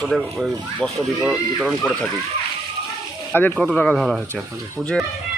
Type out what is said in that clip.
ওই বস্ত্র বিতরণ করে থাকি। বাজেট কত টাকা ধরা হয়েছে আপনাদের? পুজো।